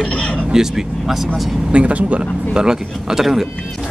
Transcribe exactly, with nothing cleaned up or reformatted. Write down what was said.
U S B. Masih, masih. Neng tasmu enggak ada? Baru lagi. Oh, cadangan enggak?